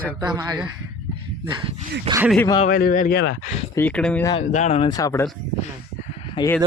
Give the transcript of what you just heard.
शकता माग खाली मोबाईल बिबाईल गेला तर इकडे मी झाडांना सापडल हे.